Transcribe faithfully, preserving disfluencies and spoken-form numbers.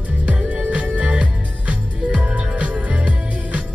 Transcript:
La la la la.